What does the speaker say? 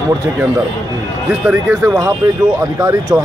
मोर्चे के अंदर जिस तरीके से वहाँ पे जो अधिकारी चौहान।